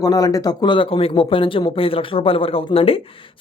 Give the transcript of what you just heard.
కొనాలంటే తక్కువలో తక్కువ మీకు 30 నుంచి 35 లక్షల రూపాయల వరకు అవుతుందండి.